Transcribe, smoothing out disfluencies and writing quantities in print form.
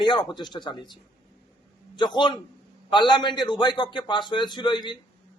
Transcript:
দেওয়ার অপচেষ্টা চালিয়েছিল। যখন পার্লামেন্টের উভয় কক্ষে পাশ হয়েছিল এই বিল,